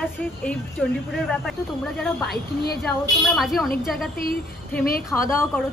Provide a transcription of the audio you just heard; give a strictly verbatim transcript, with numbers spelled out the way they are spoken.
আছে এই চণ্ডীপুরের ব্যাপার। তো তোমরা যারা বাইক নিয়ে যাও, তোমরা মাঝে অনেক জায়গাতেই থেমে খাওয়া দাওয়া করো।